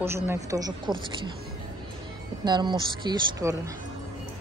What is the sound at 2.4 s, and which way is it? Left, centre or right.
Speech, centre.